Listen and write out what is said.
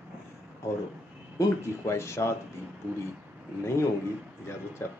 और उनकी ख्वाहिशात भी पूरी नहीं होंगी। इजाज़त चाहता।